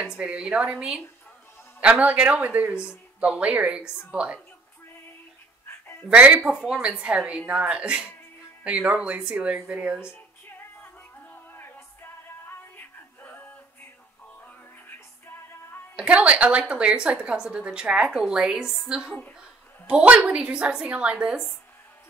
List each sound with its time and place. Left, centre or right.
0.0 s a woman's voice: centre
6.0 s a woman's voice: centre
10.8 s music: left
16.0 s a woman's voice: centre